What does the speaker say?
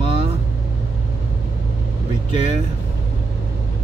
Vitě.